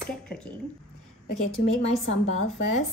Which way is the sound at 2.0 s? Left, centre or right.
Left.